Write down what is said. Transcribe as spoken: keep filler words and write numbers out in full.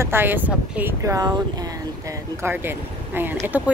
Tayo sa playground and then garden. Ayan. Ito po.